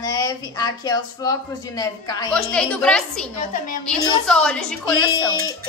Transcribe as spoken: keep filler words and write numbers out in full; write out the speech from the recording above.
Neve, aqui é os flocos de neve caindo. Gostei do bracinho. Eu também amei. E dos olhos de coração. E